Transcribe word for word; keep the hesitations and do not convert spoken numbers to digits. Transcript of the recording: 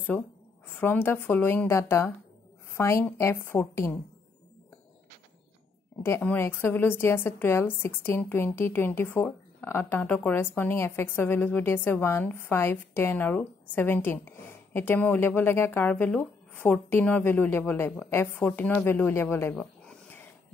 So from the following data find f fourteen. এতিয়া মোৰ এক্সৰ ভেলুজ দিয়া আছে twelve sixteen twenty twenty four আৰু তাহাঁতৰ কৰেচপণ্ডিং এফ এক্সৰ ভেলুজবোৰ দি আছে one five ten আৰু ছেভেণ্টিন। এতিয়া মই উলিয়াব লাগে কাৰ ভেলু? ফ'ৰটিনৰ ভেলু উলিয়াব লাগিব, এফ ফ'ৰটিনৰ ভেলু উলিয়াব লাগিব।